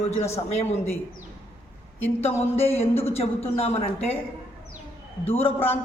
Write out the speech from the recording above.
రోజుల సమయం ఉంది. ఇంత ముందే ఎందుకు చెబుతున్నామనంటే దూర ప్రాంత.